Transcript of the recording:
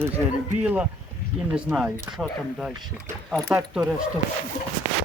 Жеребіла і не знаю, що там далі. А так то решта всі.